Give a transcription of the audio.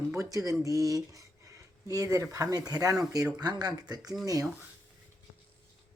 못 찍은디 얘들을 밤에 데려놓게 이렇게 한강기도 찍네요.